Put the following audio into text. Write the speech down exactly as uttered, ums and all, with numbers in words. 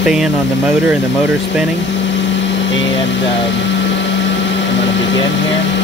Fan on the motor and the motor spinning. And um, I'm gonna begin here.